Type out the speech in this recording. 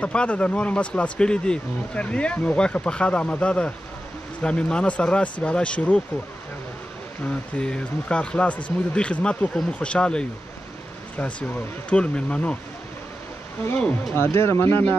پاته ده، نور هم بس خلاص کړي دي. نو غوښه پخه ده، آماده ده. دا مېلمانه سره راسي، بالا شروع کړو. چې زموږ کار خلاص دی، موږ د دوی خدمت وکړو، موږ خوشحاله یو. ستاسو ټولو مېلمنو. ډېره مننه.